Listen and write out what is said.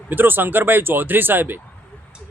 મિત્રો, શંકરભાઈ ચૌધરી સાહેબે.